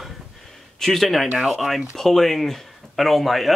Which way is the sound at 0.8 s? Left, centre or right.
Centre.